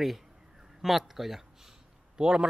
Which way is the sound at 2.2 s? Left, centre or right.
Centre.